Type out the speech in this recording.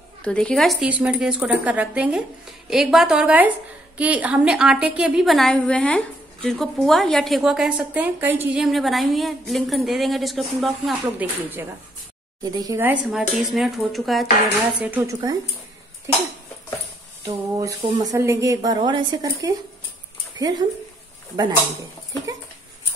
तो देखिए guys 30 minute के लिए इसको ढककर रख देंगे। एक बात और गाइस कि हमने आटे के भी बनाए हुए हैं, जिनको पुआ या ठेकुआ कह सकते हैं। कई चीजें हमने बनाई हुई हैं, लिंक दे देंगे डिस्क्रिप्शन बॉक्स में, आप लोग देख लीजिएगा। ये देखिए गाइस हमारा 30 मिनट हो चुका है, तो ये हमारा सेट हो चुका है, ठीक है। तो इसको मसल लेंगे एक बार और ऐसे करके, फिर हम बनाएंगे, ठीक है।